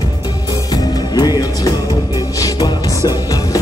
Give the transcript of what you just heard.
Wie ein Traum in schwarzer Nacht.